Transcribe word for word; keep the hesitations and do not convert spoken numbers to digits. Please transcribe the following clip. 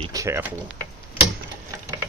Careful.